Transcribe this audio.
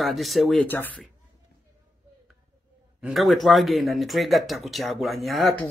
Tutandiseewo ekyaffe nga bwe twagenda ne twegatta ku Kyagulanyi.